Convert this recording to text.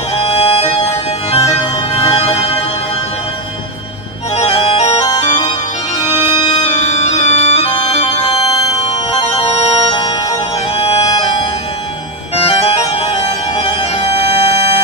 (no speech)